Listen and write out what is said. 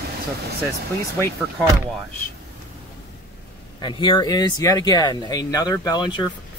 So it says, please wait for car wash. And here is yet again another Bellinger.